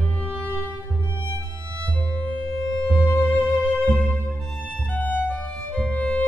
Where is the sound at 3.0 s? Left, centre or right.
Left.